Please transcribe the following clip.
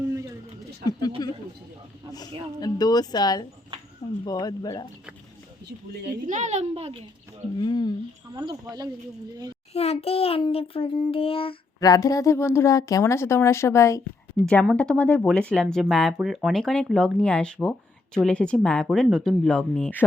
2 साल बहुत बड़ा। ইতনা লম্বা গেট। আমার তো ভয় লাগছে, কিছু ভুলে যাই। রাধে রাধে বন্ধুরা, কেমন আছো তোমরা সবাই? যেমনটা তোমাদের বলেছিলাম যে মায়াপুরের অনেক অনেক ব্লগ নিয়ে আসবো, চলে এসেছি মায়াপুরের নতুন ব্লগ নিয়ে।